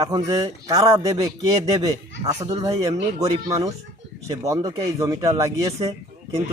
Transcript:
এখন যে কারা দেবে, কে দেবে, আসাদুল ভাই এমনি গরিব মানুষ, সে বন্ধকে এই জমিটা লাগিয়েছে, কিন্তু।